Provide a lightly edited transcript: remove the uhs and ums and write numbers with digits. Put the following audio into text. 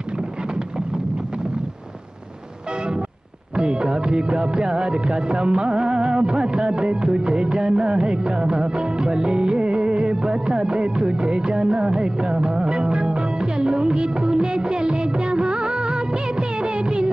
भीगा भीगा प्यार का समा, बता दे तुझे जाना है कहाँ, बलिए बता दे तुझे जाना है कहाँ। चलूंगी तूने चले जहाँ के तेरे बिन।